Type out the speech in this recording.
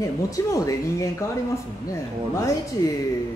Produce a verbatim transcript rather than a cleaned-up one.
ね、持ち物で人間変わりますもんね。毎日。